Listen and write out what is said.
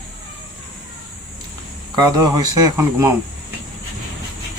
খাওয়া দাওয়া হয়েছে, এখন ঘুমাও।